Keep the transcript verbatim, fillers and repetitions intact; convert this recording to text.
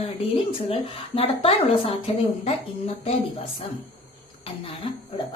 ഡീലിങ്സുകൾ നടത്താനുള്ള സാധ്യതയുണ്ട് ഇന്നത്തെ ദിവസം എന്നാണ് ഇവിടെ.